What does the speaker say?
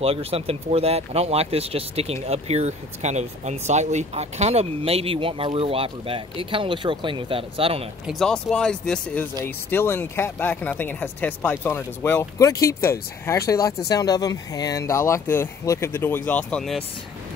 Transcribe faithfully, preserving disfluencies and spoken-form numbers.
Plug or something for that. I don't like this just sticking up here. It's kind of unsightly. I kind of maybe want my rear wiper back. It kind of looks real clean without it, so I don't know. Exhaust wise, this is a Stillen catback, and I think it has test pipes on it as well. I'm gonna keep those. I actually like the sound of them, and I like the look of the dual exhaust on this.